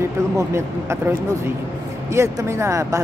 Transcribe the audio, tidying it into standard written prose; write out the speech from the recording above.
Pelo movimento através dos meus vídeos. E também na Barra.